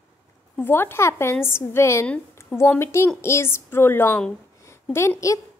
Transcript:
What happens when vomiting is prolonged? Then if